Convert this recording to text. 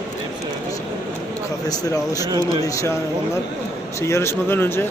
Kafeslere alışık olmadığı için hayvanlar işte yarışmadan önce.